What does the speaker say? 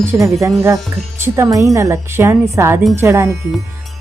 విధంగా ఖచ్చితమైన లక్ష్యాన్ని సాధించడానికి.